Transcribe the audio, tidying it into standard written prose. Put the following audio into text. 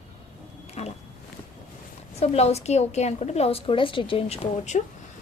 అలా. సో బ్లౌజ్కి ఓకే అనుకుంటే బ్లౌజ్ కూడా స్టిచ్ చేయించుకోవచ్చు.